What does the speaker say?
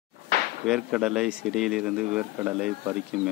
வேர்க்கடலை செடியிலிருந்து வேர்க்கடலை பறிக்கும்.